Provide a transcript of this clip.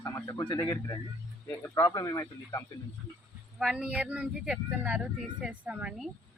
సమస్య కొంచెం దగ్గరికి రండి. ప్రాబ్లం ఏమవుతుంది ఈ కంపెనీ నుంచి? 1 ఇయర్ నుంచి చెప్తున్నారు తీసేస్తామని.